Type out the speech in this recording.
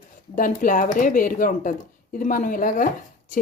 దాని ఫ్లేవరే వేరుగా ఉంటుంది. ఇది మనం ఇలాగా.